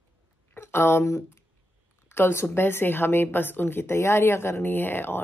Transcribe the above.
कल सुबह से हमें बस उनकी तैयारियां करनी है और।